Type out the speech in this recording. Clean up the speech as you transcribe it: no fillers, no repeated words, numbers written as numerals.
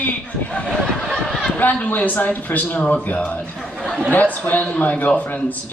Randomly assigned to prisoner or guard. And that's when my girlfriend suggested.